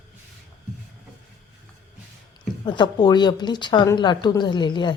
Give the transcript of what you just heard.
आता पोळी आपली छान लाटून झालेली आहे.